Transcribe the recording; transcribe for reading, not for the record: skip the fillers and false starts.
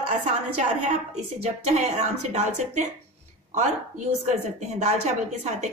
आसान अचार है, आप इसे जब चाहे आराम से डाल सकते हैं और यूज कर सकते हैं। दाल चावल के साथ।